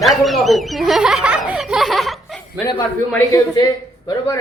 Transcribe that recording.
ના છોડ નાખું. મને પરફ્યુમ મળી ગયું છે, બરોબર.